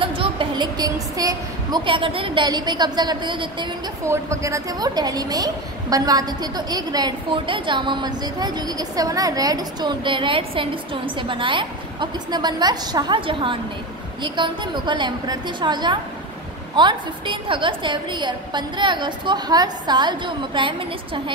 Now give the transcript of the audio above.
जो पहले किंग्स थे वो क्या करते थे, दिल्ली पे कब्जा करते थे, जितने भी उनके फोर्ट वगैरह थे वो दिल्ली में ही बनवाते थे। तो एक रेड फोर्ट है, जामा मस्जिद है, जो कि किससे बना है, red sand stone से बना है। और किसने बनवाया, शाहजहां ने। ये कौन थे, मुगल एम्परर थे Shahjahan. On 15 August every year, 15 अगस्त को हर साल जो प्राइम मिनिस्टर है।